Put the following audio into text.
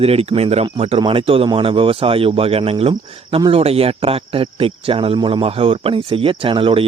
அடிக்கும் இயந்திரம் மற்றும் அனைத்து விதமான விவசாய உபகரணங்களும் நம்மளுடைய tractor tech channel மூலமாக விற்பனை செய்ய சேனலுடைய